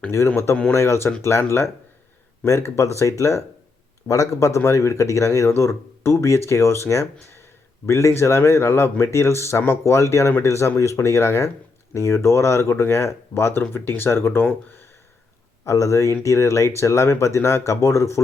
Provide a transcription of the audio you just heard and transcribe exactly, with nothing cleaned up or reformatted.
இந்த வீடு மொத்தம் மூணே கால் சென்ட் லேண்டில் மேற்கு பார்த்த சைட்டில் வடக்கு பார்த்த மாதிரி வீடு கட்டிக்கிறாங்க. இது வந்து ஒரு டூ பிஹெச்கே ஹவுஸுங்க. பில்டிங்ஸ் எல்லாமே நல்லா மெட்டீரியல்ஸ் செம்ம குவாலிட்டியான மெட்டீரியல்ஸாக யூஸ் பண்ணிக்கிறாங்க. நீங்கள் டோராக இருக்கட்டுங்க, பாத்ரூம் ஃபிட்டிங்ஸாக இருக்கட்டும், அல்லது இன்டீரியர் லைட்ஸ் எல்லாமே பார்த்தீங்கன்னா கபோர்டு ஃபுல்.